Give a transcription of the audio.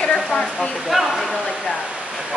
At her front feet, they go like that.